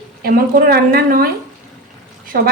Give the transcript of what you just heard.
এমন কোনো রান্না নয়। সবাই।